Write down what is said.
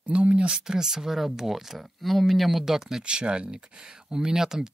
Но у меня стрессовая работа, но у меня мудак-начальник, у меня там